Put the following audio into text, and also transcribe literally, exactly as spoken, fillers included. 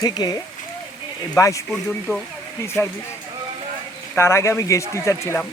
থেকে বাইশ পর্যন্ত ফ্রি সার্ভিস। তার আগে আমি গেস্ট টিচার ছিলাম।